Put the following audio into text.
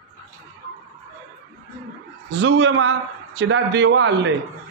زه وایم چې دا دیوال دی.